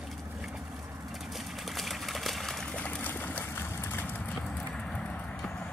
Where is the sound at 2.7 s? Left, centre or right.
Left.